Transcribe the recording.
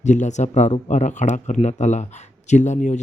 जिल्ह्याचा प्रारूप आराखडा करण्यात आला. जिल्हा नियोजन.